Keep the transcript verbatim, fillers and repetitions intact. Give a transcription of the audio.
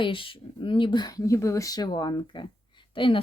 Ніби, ніби вишиванка. Та й на.